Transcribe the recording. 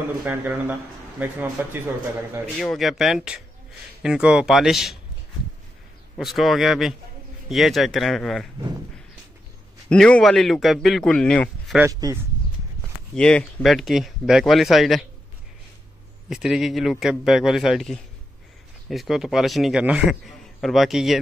अंदर पेंट करने का मैक्सिमम 2500 रुपये लगता है। ये हो गया पेंट, इनको पॉलिश उसको हो गया। अभी ये चेक करें एक बार, न्यू वाली लुक है, बिल्कुल new fresh piece. ये बेड की बैक वाली साइड है, इस तरीके की लुक है बैक वाली साइड की। इसको तो पॉलिश नहीं करना। और बाकी ये।